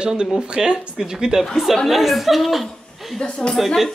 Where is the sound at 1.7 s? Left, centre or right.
Centre.